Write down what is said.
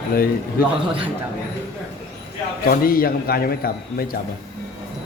เลย รอกรรมการจับเลย ตอนที่ยังกรรมการยังไม่กลับไม่จับอ่ะ